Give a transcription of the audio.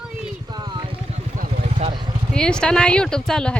Insta नाही, YouTube चालू आहे.